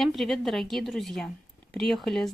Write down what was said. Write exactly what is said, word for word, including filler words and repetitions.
Всем привет, дорогие друзья! Приехали.